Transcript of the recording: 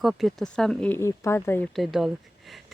Коп'є то сам і падає в той долик.